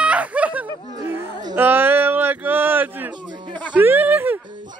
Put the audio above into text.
Aê, molecote!